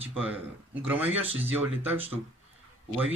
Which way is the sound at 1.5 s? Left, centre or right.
Centre.